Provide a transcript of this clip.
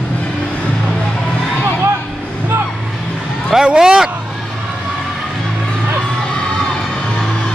Come on, walk. Come on. All right, walk.